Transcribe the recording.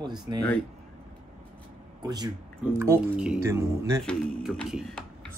そうですね。はい。 50。お、でもね。オッケー。